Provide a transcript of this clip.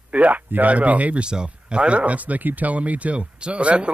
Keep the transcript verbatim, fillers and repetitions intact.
Yeah. You got to behave yourself. That's I know. That's what they keep telling me too. Well, So, so that's